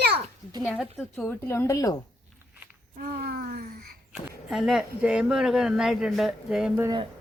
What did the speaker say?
ഇതിനകത്ത് ചുവട്ടിലുണ്ടല്ലോ. നല്ല ചേമ്പിനൊക്കെ നന്നായിട്ടുണ്ട്. ചേമ്പിന്.